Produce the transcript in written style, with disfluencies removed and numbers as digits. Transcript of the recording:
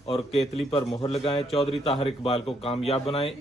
और केतली पर मोहर लगाएं। चौधरी ताहिर इकबाल को कामयाब बनाएं।